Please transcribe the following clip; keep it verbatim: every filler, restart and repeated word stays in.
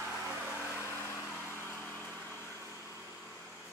(no speech)